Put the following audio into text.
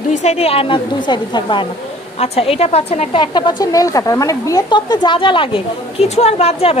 দুই সাইডে আয়না, দুই সাইডে থাকবে আয়না। আচ্ছা, এটা পাচ্ছেন একটা, একটা পাচ্ছেন নেল কাটার, মানে বিয়ের তত্ত্বে যা যা লাগে কিছু আর বাদ যাবে।